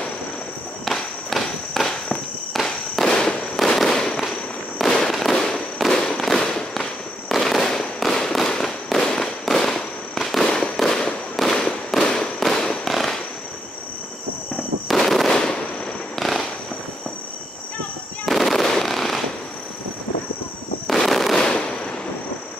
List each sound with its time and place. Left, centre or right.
0.8 s walk: centre
2.6 s fireworks: centre
15.0 s fireworks: centre
16.2 s fireworks: centre
18.2 s fireworks: centre
20.8 s fireworks: centre
21.4 s fireworks: left